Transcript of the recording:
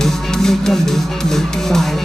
นี่ก็ลึกลึกไป